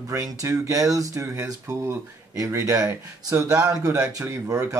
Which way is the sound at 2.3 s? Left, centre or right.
Right.